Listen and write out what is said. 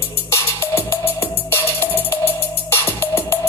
(no speech)